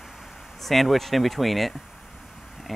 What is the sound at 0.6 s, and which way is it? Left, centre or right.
Speech, centre.